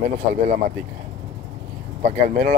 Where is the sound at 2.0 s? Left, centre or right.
Right.